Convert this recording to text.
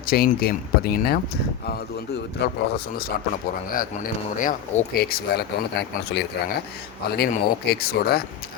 Chain game பார்த்திங்கன்னா அது வந்து வித்ட்ரால் ப்ராசஸ் வந்து ஸ்டார்ட் பண்ண போகிறாங்க. அதுக்கு முன்னாடி நம்மளுடைய OKX வேலெட்டை வந்து கனெக்ட் பண்ண சொல்லியிருக்கிறாங்க. ஆல்ரெடி நம்ம OKXோட.